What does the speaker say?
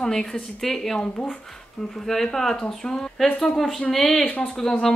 En électricité et en bouffe, donc faut faire hyper attention. Restons confinés et je pense que dans un